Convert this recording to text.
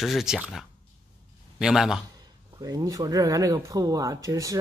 是假的，明白吗？乖，你说这俺这个婆婆啊，真是。